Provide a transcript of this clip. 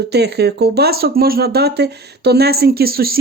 тих ковбасок можна дати тонесенькі сосиски.